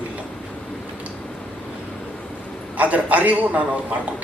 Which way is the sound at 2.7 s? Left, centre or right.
Right.